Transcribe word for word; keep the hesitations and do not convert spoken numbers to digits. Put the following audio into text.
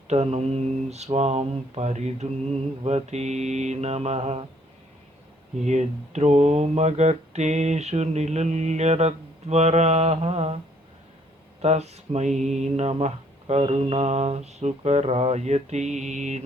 తనుం స్వాం పరిదున్వతే నమః. యద్రోమగర్తేషు నిలుల్యరద్వరాహ తస్మై నమః కరుణాసుకరాయతే.